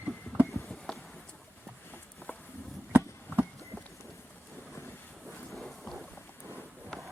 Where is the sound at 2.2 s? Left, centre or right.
Left.